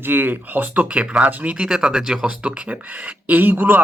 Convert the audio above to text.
যে হস্তক্ষেপ, রাজনীতিতে তাদের যে হস্তক্ষেপ, এইগুলো।